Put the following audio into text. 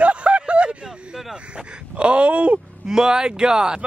No, no, no. Oh my God.